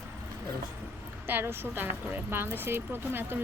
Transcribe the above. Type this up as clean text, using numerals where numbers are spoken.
1300 টাকা করে। বাংলাদেশের এই প্রথম এত।